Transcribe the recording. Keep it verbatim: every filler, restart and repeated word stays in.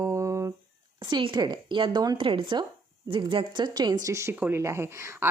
Silk thread या दोन थ्रेडचं झिगझॅगचं chain stitch शिकवलेलं आहे.